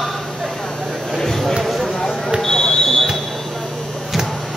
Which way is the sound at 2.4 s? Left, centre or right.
Centre.